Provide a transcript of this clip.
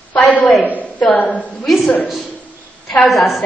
By the way, the research tells us.